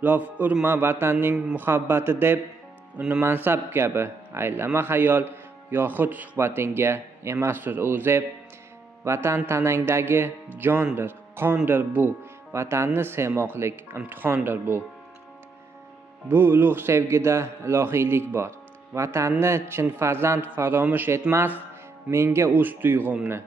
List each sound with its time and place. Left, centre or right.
0.0 s a man's voice: right
0.7 s a man's voice: right
6.3 s speech: right
7.5 s a man's voice: right
12.5 s speech: right
16.3 s speech: right
22.1 s speech: right
22.5 s a man's voice: right